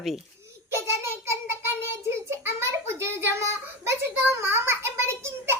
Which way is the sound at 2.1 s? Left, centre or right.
Right.